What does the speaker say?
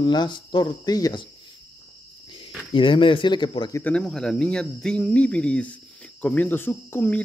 Las tortillas. Y déjeme decirle que por aquí tenemos a la niña Dinibiris comiendo su comida.